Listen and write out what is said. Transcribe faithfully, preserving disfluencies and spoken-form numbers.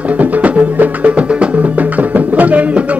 (no speech)